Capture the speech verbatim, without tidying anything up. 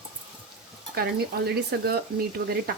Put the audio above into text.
कारण मी ऑलरेडी सगळं मीठ वगैरे टाक.